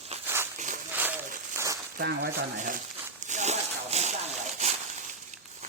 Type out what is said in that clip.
สร้างไว้ตอนไหนครับ เจ้าวาดเก่าท่านสร้างไว้